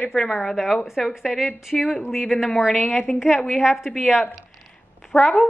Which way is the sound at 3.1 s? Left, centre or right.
Centre.